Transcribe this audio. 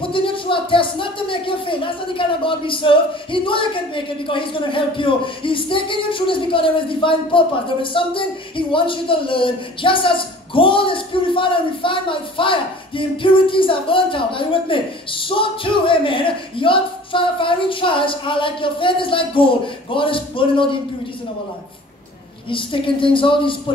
Putting you through a test not to make you fail. That's not the kind of God we serve. He knows you can make it because He's going to help you. He's taking you through this because there is divine purpose. There is something He wants you to learn. Just as gold is purified and refined by fire, the impurities are burnt out. Are you with me? So too, amen, your fiery trials are like your faith is like gold. God is burning out the impurities in our life. He's taking things out. He's putting